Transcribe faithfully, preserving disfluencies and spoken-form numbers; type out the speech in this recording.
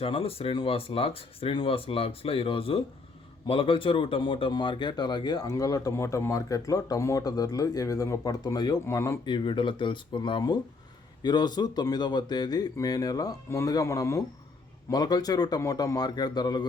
Channel Srinivas vlogs. Srinivas వ్లాగ్స్లో ఈరోజు మొలకల చెరువు టమోటా మార్కెట్, అలాగే అంగళ్ళ టమోటా మార్కెట్లో టమోటా ధరలు ఏ విధంగా పడుతున్నాయో మనం ఈ వీడియోలో తెలుసుకుందాము. ఈరోజు తొమ్మిదవ తేదీ మే నెల. ముందుగా మనము మొలకల చెరువు టమోటా మార్కెట్ ధరలు.